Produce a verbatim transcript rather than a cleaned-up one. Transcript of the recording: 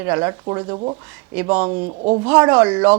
Alert করে দেবো এবং ওভারঅল।